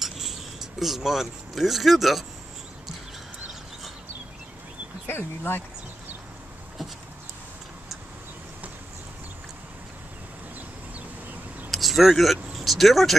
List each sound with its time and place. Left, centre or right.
0.0 s a sound: centre
5.0 s speech: left
11.7 s speech: centre